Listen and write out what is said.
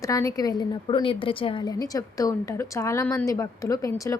సత్రానికి వెళ్ళినప్పుడు నిద్ర చేయాలి అని చెప్తూ ఉంటారు. చాలామంది భక్తులు పెంచల.